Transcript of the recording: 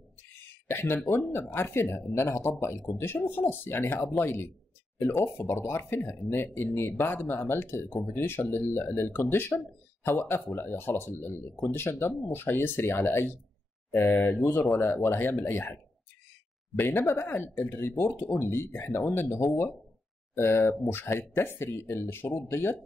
إحنا ال on عارفينها ان أنا هطبق ال condition وخلاص، يعني ه apply ليه. ال off برضو عارفينها ان بعد ما عملت configuration لل condition هوقفه، لا خلاص ال condition ده مش هيسري على اي user ولا هيعمل اي حاجة. بينما بقى ال report only إحنا قلنا ان هو مش هيتسري الشروط ديت.